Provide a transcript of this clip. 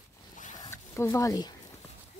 Pe vale.